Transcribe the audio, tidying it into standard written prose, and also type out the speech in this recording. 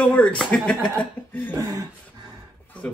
Works. So.